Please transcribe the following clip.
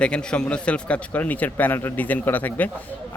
দেখেন সম্পূর্ণ সেলফ কাজ করা, নিচের প্যানেলটা ডিজাইন করা থাকবে।